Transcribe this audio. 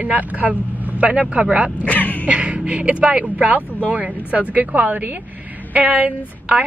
Button up cover up. It's by Ralph Lauren, so it's good quality. And I